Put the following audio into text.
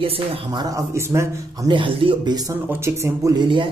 से हमारा अब इसमें हमने हल्दी, बेसन और चिक शैम्पू ले लिया है।